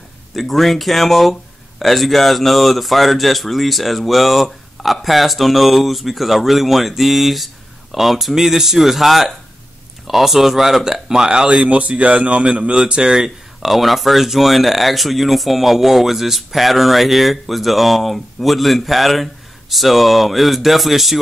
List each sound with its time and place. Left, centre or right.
0.4 s speech: centre; by 11.6 s right
11.6 s speech: right
13.1 s speech: centre